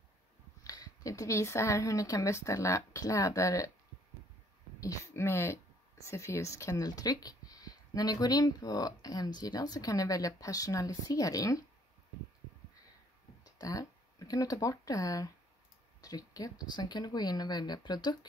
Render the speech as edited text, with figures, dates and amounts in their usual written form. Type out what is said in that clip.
Jag tänkte visa här hur ni kan beställa kläder med Cepheus kenneltryck. När ni går in på hemsidan så kan ni välja personalisering. Titta här. Då kan du ta bort det här trycket och sen kan du gå in och välja produkt.